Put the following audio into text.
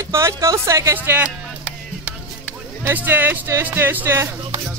Pojď, kousek ještě. Ještě, ještě, ještě, ještě.